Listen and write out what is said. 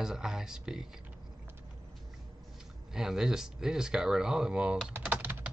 I speak. Man, they just got rid of all the walls.